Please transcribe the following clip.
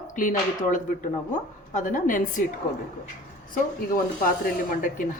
ಕ್ಲೀನಾಗಿ ತೊಳೆದ್ಬಿಟ್ಟು ನಾವು ಅದನ್ನು ನೆನೆಸಿ ಇಟ್ಕೋಬೇಕು. ಸೊ ಈಗ ಒಂದು ಪಾತ್ರೆಯಲ್ಲಿ ಮಂಡಕ್ಕಿನ.